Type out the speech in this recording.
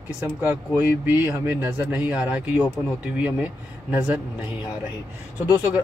किस्म का कोई भी हमें नज़र नहीं आ रहा कि ये ओपन होती हुई हमें नज़र नहीं आ रही। सो दोस्तों, अगर